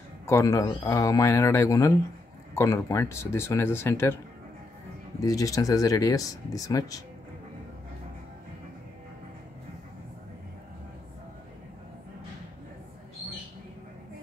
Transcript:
Corner minor diagonal corner point. So this one is the center, this distance as a radius, this much.